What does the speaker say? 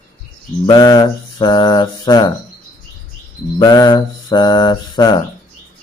Ba, sa, sa. Ba, sa, sa.